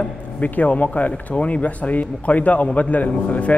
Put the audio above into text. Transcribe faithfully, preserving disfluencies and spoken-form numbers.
بيكيا هو موقع إلكتروني بيحصل إيه مقايضه أو مبادلة للمخلفات.